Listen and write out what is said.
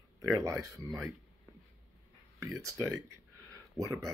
Their life might be at stake. What about